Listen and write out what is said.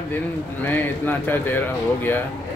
दिन में इतना अच्छा चेहरा हो गया।